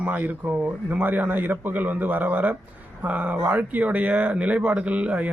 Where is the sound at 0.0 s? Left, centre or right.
Right.